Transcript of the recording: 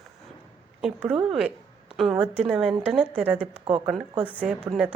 ఇప్పుడు ఒత్తిన వెంటనే తిరదిప్పుకోకుండా కొద్దిసేపు ఉన్న.